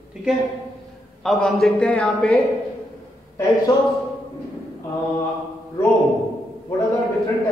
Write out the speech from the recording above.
ठीक है, अब हम देखते हैं यहाँ पे types of ROM. What are the different